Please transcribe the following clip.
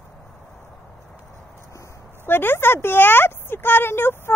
What is that, Bibbs? You got a new